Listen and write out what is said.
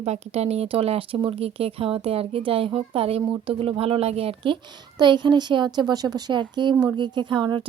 বাকিটা নিয়ে চলে আসছি মুরগিকে খাওয়াতে আর কি। যাই হোক, তার এই মুহূর্তগুলো ভালো লাগে আর কি। তো এখানে সে হচ্ছে বসে বসে আর কি মুরগিকে খাওয়ানোর।